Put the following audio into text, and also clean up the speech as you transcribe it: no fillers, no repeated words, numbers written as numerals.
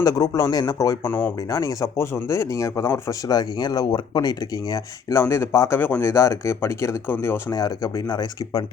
அந்த குரூப்பில் வந்து என்ன ப்ரொவைட் பண்ணுவோம் அப்படின்னா, நீங்கள் சப்போஸ் வந்து நீங்கள் இப்போ தான் ஒரு ஃப்ரெஷராக இருக்கீங்க, இல்லை ஒர்க் பண்ணிட்டு இருக்கீங்க, இல்லை வந்து இது பார்க்கவே கொஞ்சம் இதாக இருக்குது, படிக்கிறதுக்கு வந்து யோசனையாக இருக்குது அப்படின்னு நிறைய ஸ்கிப் பண்ணிட்டு.